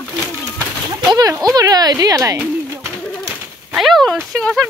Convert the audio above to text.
अबोरै दैयालाय? आयौ सिङाव सोर।